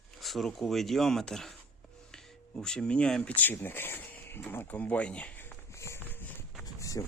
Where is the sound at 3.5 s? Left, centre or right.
Left.